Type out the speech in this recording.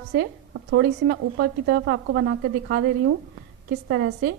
से। अब थोड़ी सी मैं ऊपर की तरफ आपको बना के दिखा दे रही हूँ किस तरह से।